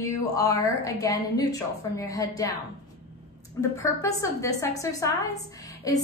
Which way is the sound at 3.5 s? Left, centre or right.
Centre.